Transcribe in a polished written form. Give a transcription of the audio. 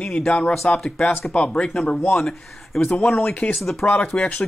Donruss Optic Basketball break number 1. It was the one and only case of the product. We actually